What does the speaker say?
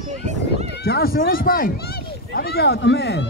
ચાર સુરેશભાઈ, આવી જાઓ તમે.